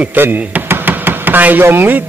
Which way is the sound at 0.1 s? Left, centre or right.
Right.